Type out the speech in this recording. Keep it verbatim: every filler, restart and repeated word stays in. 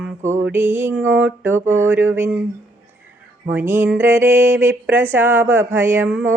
കൂടിയിങ്ങോട്ടു പോരുവിൻ. മുനീന്ദ്രരെ വിപ്രശാപഭയം.